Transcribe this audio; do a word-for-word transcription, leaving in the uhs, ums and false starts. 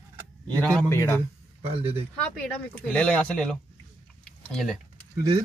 ये रहा पेड़ा। पाल दे दे। हाँ पेड़ा मेरे को ले लो, यहाँ से ले लो, ये ले। तू दे दे।